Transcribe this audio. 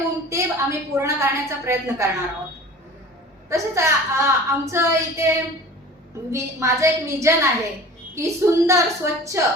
ते आम्ही पूर्ण करण्याचा प्रयत्न करणार आहोत. तसेच आमचं इथे माझं एक विजन आहे की सुंदर, स्वच्छ.